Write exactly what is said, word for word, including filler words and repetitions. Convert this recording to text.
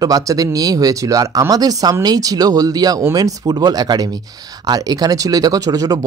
বাচ্চাদের নিয়েই হয়েছিল। আর আমাদের সামনেই ছিল হলদিয়া women's football academy. আর এখানে ছিল এই দেখো ছোটো ছোটো।